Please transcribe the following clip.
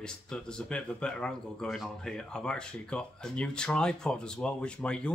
That there's a bit of a better angle going on here. I've actually got a new tripod as well, which my